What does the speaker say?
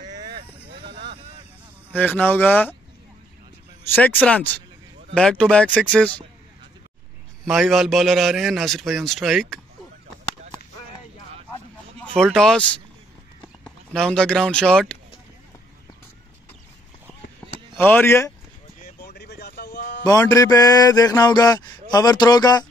देखना होगा। 6 run, back to back sixes. Mahiwal bowler आ रहे हैं, नासिर भाई on strike. Full toss, down the ground shot और ये बाउंड्री पे देखना होगा ओवर थ्रो का।